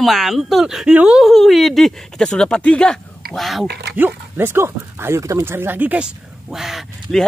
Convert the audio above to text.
Mantul. Yuhu, ini kita sudah dapat 3. Wow, yuk, let's go. Ayo kita mencari lagi guys. Wah, lihat.